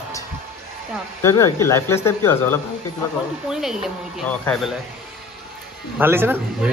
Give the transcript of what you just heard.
তই কি লাইফলেছ টাইপ কিয় আছে? অলপ ভালকৈ কিবা কৰ। টোপনি লাগিলে মোৰ এতিয়া। অঁ, খাই পেলাই ভাল লাগিছে না?